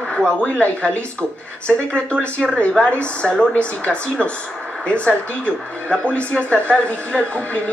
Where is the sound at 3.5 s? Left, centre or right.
Left.